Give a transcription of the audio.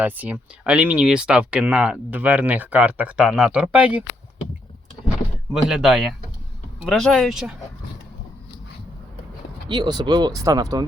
Алюмінієві вставки на дверних картах та на торпеді. Виглядає вражаюче. І особливо стан автомобіля.